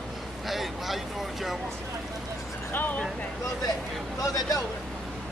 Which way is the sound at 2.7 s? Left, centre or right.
Left.